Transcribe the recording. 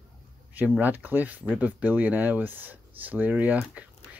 Jim Radcliffe, Rib of Billionaire with Celeriac.